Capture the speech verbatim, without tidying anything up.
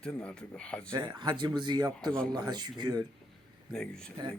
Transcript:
Artık hacı. E, hacımızı yaptık Hacını Allah'a yaptın. şükür. Ne güzel, ne.